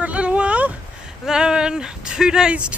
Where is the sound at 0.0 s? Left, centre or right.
Centre.